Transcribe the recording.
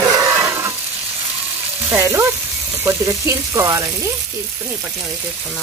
ఉల్లిపాయలు కొద్దిగా చీల్చుకోవాలండి. చీల్చుకుని ఈ పట్టిన వేసేసుకుందాం.